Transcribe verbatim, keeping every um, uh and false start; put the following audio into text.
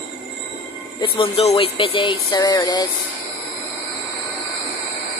This one's always busy, so here it is.